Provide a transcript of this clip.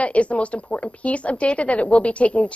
Is the most important piece of data that it will be taking.